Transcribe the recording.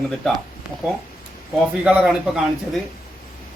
കേട്ടോ. അപ്പോൾ കോഫി കളറാണ് ഇപ്പോൾ കാണിച്ചത്.